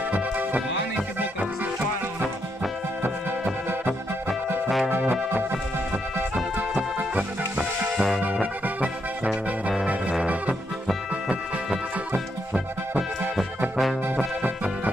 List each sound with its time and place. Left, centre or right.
7.5 s music: centre
8.2 s music: right
8.8 s music: centre